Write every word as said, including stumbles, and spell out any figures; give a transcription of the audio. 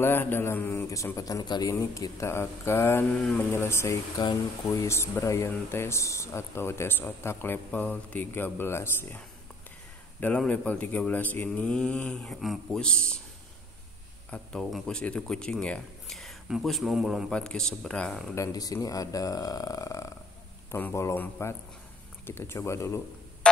Dalam kesempatan kali ini kita akan menyelesaikan kuis Brain Test atau tes otak level tiga belas ya. Dalam level tiga belas ini Empus atau Empus itu kucing ya. Empus mau melompat ke seberang dan di sini ada tombol lompat. Kita coba dulu.